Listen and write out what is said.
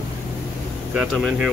Got them in here.